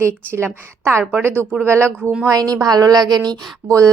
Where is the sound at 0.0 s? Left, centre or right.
Right.